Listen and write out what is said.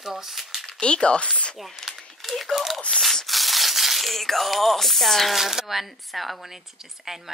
Egoss. Egoss? Yeah. Egoss. Egoss. So I wanted to just end my